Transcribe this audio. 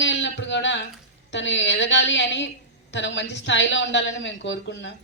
వెళ్ళినప్పుడు కూడా తను ఎదగాలి అని, తను మంచి స్థాయిలో ఉండాలని మేము కోరుకున్నాం.